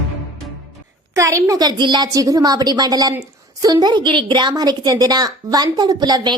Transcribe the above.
కరీంనగర్ జిల్లా చిగురుమామిడి మండలం సుందరగిరి గ్రామానికి చెందిన వంతడుపుల